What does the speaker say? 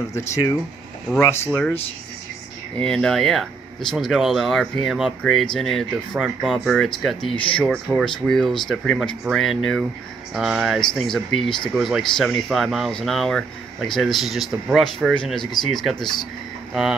Of the two Rustlers. And yeah, this one's got all the RPM upgrades in it, the front bumper, it's got these short course wheels, they're pretty much brand new. This thing's a beast. It goes like 75 miles an hour. Like I said, this is just the brush version. As you can see, it's got this